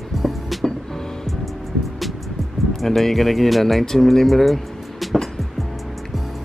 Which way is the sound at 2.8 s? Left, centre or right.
Centre.